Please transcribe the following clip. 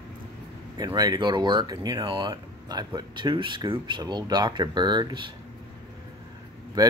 Getting ready to go to work, and you know what? I put 2 scoops of old Dr. Berg's.